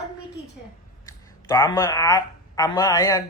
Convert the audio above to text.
મીઠી છે. તો આમાં અહીંયા.